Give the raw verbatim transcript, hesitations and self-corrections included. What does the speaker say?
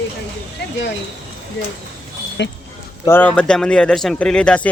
તો બધા મંદિરે દર્શન કરી લીધા છે.